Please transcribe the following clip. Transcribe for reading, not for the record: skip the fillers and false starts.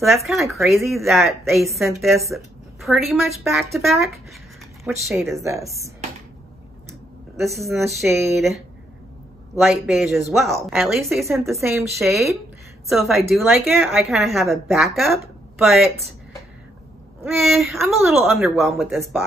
So that's kind of crazy that they sent this pretty much back to back. What shade is this? This is in the shade light beige as well. At least they sent the same shade. So if I do like it, I kind of have a backup, but I'm a little underwhelmed with this box.